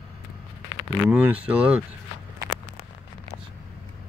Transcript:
And the moon is still out.